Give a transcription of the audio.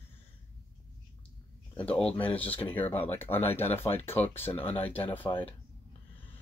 And the old man is just going to hear about, like, unidentified cooks and unidentified.